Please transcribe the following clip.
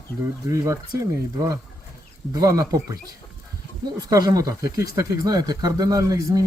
Дві вакцини і два на попить. Ну, скажімо так, якихось таких, знаєте, кардинальних змін.